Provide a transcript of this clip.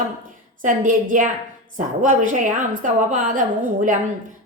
സന്ത്യജ്യ സർവവിഷയാംസ്തവ പാദമൂലം.